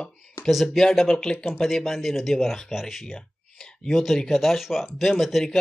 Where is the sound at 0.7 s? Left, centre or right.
Centre.